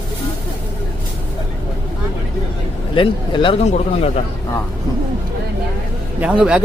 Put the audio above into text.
ലെൻ എല്ലാവർക്കും കൊടുക്കണം കേട്ടോ. ആ. ഞങ്ങൾ.